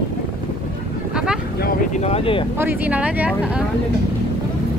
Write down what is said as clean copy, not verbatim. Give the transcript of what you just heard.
Apa? Yang original aja ya? Original aja. Original aja.